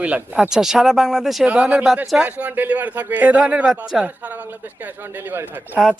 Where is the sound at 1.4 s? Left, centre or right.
Centre.